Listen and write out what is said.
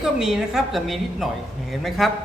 ก็มีนะครับแต่มีนิดหน่อยเห็นไหมครับ